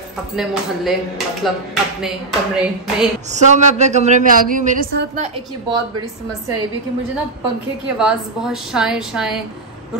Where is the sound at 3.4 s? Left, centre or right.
Right.